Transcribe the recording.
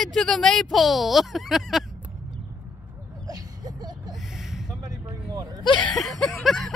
To the maypole. Somebody bring water.